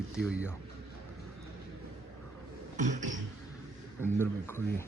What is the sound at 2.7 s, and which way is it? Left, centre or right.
Beatboxing, right.